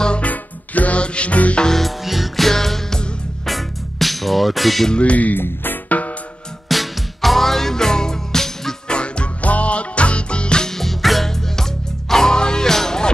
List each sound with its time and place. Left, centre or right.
0.2 s music: left
0.9 s music: left
1.3 s speech: left
1.7 s music: centre
2.5 s music: centre
3.4 s music: centre
4.9 s speech: left
5.3 s speech: left
6.7 s music: centre
8.8 s music: left
9.4 s music: left
10.6 s music: centre
12.4 s music: left
12.6 s music: centre